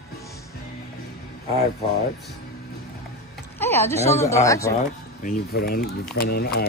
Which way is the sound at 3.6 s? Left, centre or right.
Centre.